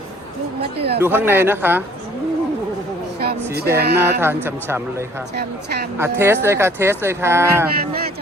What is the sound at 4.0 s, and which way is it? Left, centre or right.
Speech, centre.